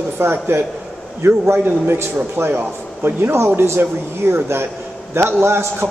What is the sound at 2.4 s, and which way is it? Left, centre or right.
Speech, right.